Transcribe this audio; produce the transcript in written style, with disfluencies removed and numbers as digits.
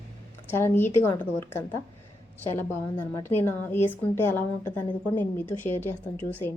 చాలా నీట్గా ఉంటుంది వర్క్ అంతా, చాలా బాగుంది అనమాట. నేను వేసుకుంటే ఎలా ఉంటుంది అనేది కూడా నేను మీతో షేర్ చేస్తాను, చూసేయండి.